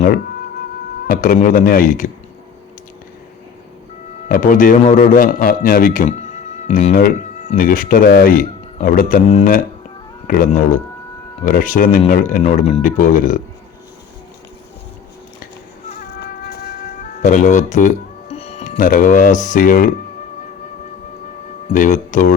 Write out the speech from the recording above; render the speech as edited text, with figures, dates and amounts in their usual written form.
അക്രമികൾ തന്നെ ആയിരിക്കും. അപ്പോൾ ദൈവം അവരോട് ആജ്ഞാപിക്കും, നിങ്ങൾ നികൃഷ്ടരായി അവിടെ തന്നെ കിടന്നോളൂ, ഒരക്ഷരം നിങ്ങൾ എന്നോട് മിണ്ടിപ്പോകരുത്. പരലോകത്ത് നരകവാസികൾ ദൈവത്തോട്